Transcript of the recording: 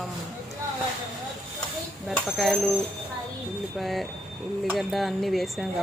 మిరపకాయలు, ఉల్లిపాయ, ఉల్లిగడ్డ అన్నీ వేసాం.